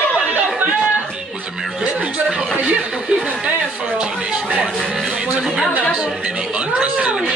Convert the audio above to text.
With America's most reliable 5G nationwide for millions of Americans and the unprecedented.